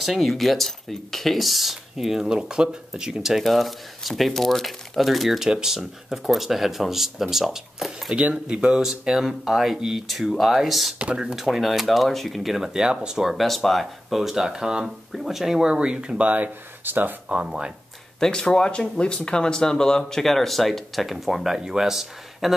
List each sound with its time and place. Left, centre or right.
0.0 s speech: centre
8.1 s speech: right
8.8 s speech: centre
11.0 s speech: right
11.3 s speech: centre
12.7 s speech: centre
13.3 s speech: centre
15.7 s speech: centre
16.8 s speech: right
17.3 s speech: right
18.2 s speech: centre